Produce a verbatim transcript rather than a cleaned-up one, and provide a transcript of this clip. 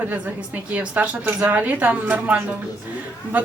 Для захисників. Старша то взагалі там нормально.